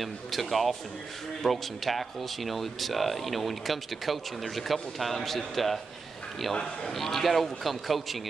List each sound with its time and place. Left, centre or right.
0.0 s speech: centre
6.5 s a man's voice: left
6.9 s speech: centre